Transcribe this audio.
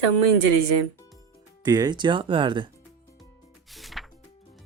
Kitabımı inceleyeceğim. Diye cevap verdi.